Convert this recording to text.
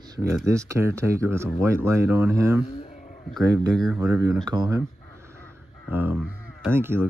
So we got this caretaker with a white light on him, grave digger, whatever you want to call him. I think he looks